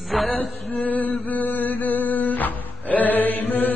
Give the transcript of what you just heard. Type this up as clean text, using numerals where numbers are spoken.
İzzet bülbülü, ey.